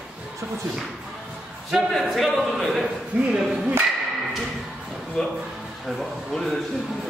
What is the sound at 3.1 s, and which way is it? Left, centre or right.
Speech, right.